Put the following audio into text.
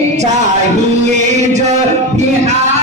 चाहिए जो।